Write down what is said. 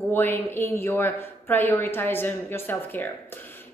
Going in your prioritizing your self-care.